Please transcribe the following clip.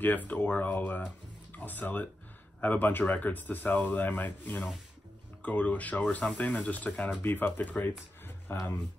Gift, or I'll sell it. I have a bunch of records to sell that I might, you know, go to a show or something, and just to kind of beef up the crates.